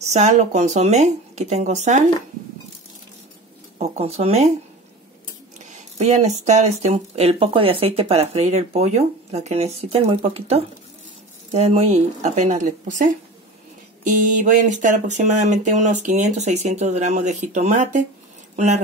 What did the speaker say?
Sal o consomé. Aquí tengo sal o consomé. Voy a necesitar el poco de aceite para freír el pollo, la que necesiten, muy poquito. Ya es muy apenas le puse. Y voy a necesitar aproximadamente unos 500, 600 gramos de jitomate, una